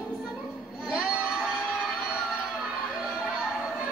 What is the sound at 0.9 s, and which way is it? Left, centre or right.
Crowd, centre.